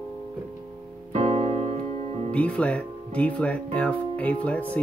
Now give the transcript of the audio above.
B flat, D flat, F, A flat, C.